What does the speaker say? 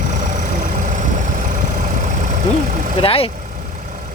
ไปได้